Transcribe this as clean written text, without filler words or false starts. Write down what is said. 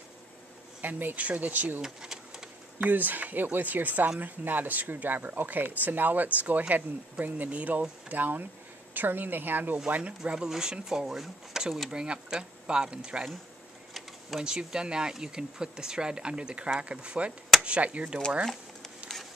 And make sure that you use it with your thumb, not a screwdriver. Okay, so now let's go ahead and bring the needle down, turning the handle one revolution forward till we bring up the bobbin thread. Once you've done that, you can put the thread under the crack of the foot, shut your door.